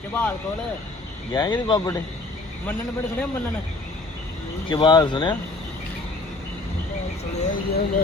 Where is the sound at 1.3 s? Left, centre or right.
Centre.